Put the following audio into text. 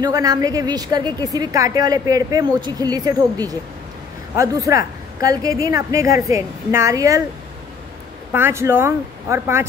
का नाम लेके विश करके किसी भी कांटे वाले पेड़ पे मोची खिल्ली से ठोक दीजिए। और दूसरा, कल के दिन अपने घर से नारियल, 5 लौंग और 5